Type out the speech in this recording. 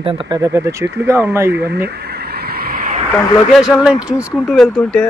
ఎంత పెద్ద పెద్ద చెట్లుగా ఉన్నాయి ఇవన్నీ. ఇట్లాంటి లొకేషన్లో చూసుకుంటూ వెళ్తుంటే.